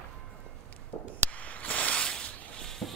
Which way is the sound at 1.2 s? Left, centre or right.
Left.